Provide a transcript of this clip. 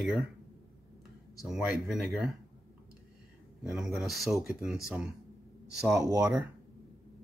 Some white vinegar. Then I'm going to soak it in some salt water.